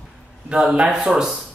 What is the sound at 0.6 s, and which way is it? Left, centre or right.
Speech, centre.